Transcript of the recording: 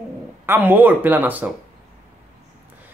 amor pela nação.